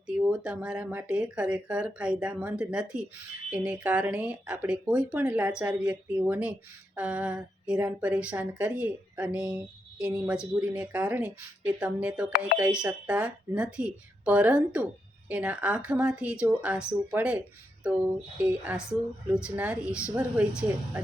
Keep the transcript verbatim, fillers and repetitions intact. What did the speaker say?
વ્યક્તિઓ તમારા માટે ખરેખર ફાયદામંદ નથી. એને કારણે આપણે કોઈ પણ લાચાર વ્યક્તિઓને હેરાન પરેશાન કરીએ અને એની મજબૂરીને કારણે એ તમને તો કંઈ કહી શકતા નથી, પરંતુ એના આંખમાંથી જો આંસુ પડે તો એ આંસુ લૂછનાર ઈશ્વર હોય છે.